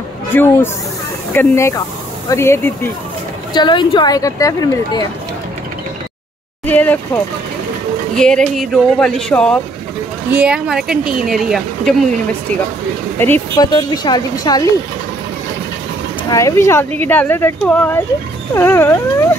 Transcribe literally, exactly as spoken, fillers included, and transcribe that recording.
Juice गन्ने का। और ये दीदी, चलो एंजॉय करते हैं, फिर मिलते हैं। ये देखो, ये रही रो वाली शॉप। ये है हमारा canteen area Jammu university का। रिफत और विशाली, विशाली आए, विशाली की डाले देखो आज।